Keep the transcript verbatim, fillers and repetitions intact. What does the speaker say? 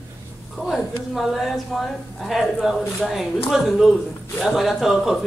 Of course, this is my last one. I had to go out with a bang. We wasn't losing. That's like I told Coach.